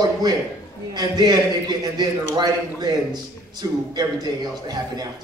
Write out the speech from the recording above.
You in. And then the writing lends to everything else that happened after.